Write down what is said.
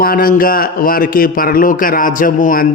బహుమానంగా వారికి పరలోక రాజ్యము.